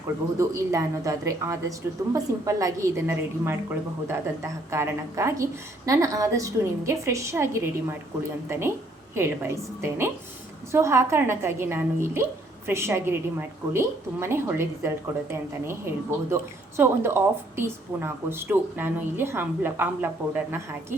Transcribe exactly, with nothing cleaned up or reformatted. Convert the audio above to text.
ಮಾಡ್ಕೊಳ್ಬಹುದು. ಇಲ್ಲ ಅನ್ನೋದಾದರೆ ಆದಷ್ಟು ತುಂಬ ಸಿಂಪಲ್ಲಾಗಿ ಇದನ್ನು ರೆಡಿ ಮಾಡ್ಕೊಳ್ಬಹುದಾದಂತಹ ಕಾರಣಕ್ಕಾಗಿ ನಾನು ಆದಷ್ಟು ನಿಮಗೆ ಫ್ರೆಶ್ ಆಗಿ ರೆಡಿ ಮಾಡ್ಕೊಳ್ಳಿ ಅಂತಲೇ ಹೇಳ ಬಯಸುತ್ತೇನೆ. ಸೊ ಆ ಕಾರಣಕ್ಕಾಗಿ ನಾನು ಇಲ್ಲಿ ಫ್ರೆಶ್ ಆಗಿ ರೆಡಿ ಮಾಡ್ಕೊಳ್ಳಿ, ತುಂಬಾ ಒಳ್ಳೆ ರಿಸಲ್ಟ್ ಕೊಡುತ್ತೆ ಅಂತಲೇ ಹೇಳ್ಬಹುದು. ಸೊ ಒಂದು half tea spoon ಆಗುವಷ್ಟು ನಾನು ಇಲ್ಲಿ ಆಮ್ಲ ಆಮ್ಲ ಪೌಡರ್ನ ಹಾಕಿ.